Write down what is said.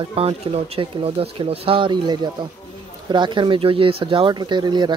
5 kilo, 6 kilo, 10 kilo सारी ले जाता हूँ। फिर आखिर में जो ये सजावट के लिए।